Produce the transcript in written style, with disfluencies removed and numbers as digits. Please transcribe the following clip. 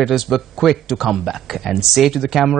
Were quick to come back and say to the camera.